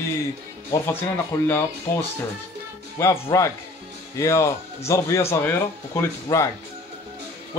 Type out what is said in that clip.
في غرفتنا نقول لها posters. We have rug، هي زربية صغيرة، we call it rug.